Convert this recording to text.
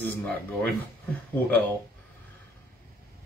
Is not going well.